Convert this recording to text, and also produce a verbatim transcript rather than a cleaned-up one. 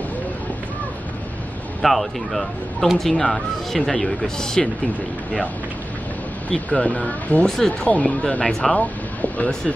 大家好，听哥，东京啊，现在有一个限定的饮料，一个呢不是透明的奶茶哦，而是。